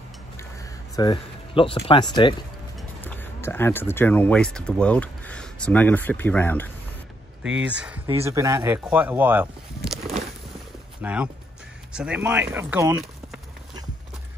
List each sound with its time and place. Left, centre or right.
0.4 s a sound: centre
3.0 s speech: centre
7.4 s speech: centre